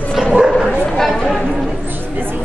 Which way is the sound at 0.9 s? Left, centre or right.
Centre.